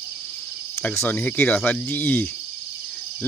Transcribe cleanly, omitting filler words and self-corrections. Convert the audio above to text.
တၢ်ကစီၣ်န့ၣ်ဟဲက့ၤဒီးအသးဒ်အံၤ,